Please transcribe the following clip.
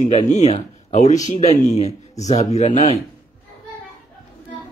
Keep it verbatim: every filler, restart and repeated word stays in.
Ngania au rishindanie zabira naye.